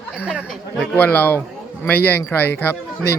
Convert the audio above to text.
เด็กอ้วนเราไม่แย่งใครครับนิ่ง